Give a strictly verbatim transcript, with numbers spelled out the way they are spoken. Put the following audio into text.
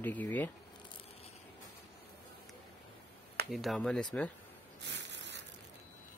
की हुई है। ये दामन इसमें।